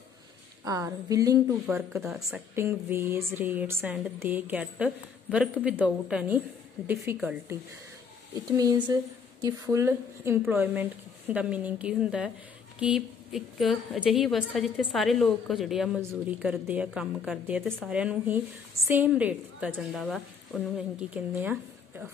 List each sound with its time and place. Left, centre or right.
0.7 s a woman's voice: centre
1.7 s a woman's voice: centre
8.5 s a woman's voice: centre